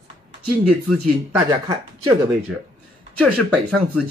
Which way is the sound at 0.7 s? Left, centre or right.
Centre.